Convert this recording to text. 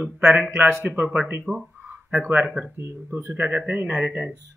Parent class की property को acquire करती है, तो उसे क्या कहते हैं? इनहेरिटेंस।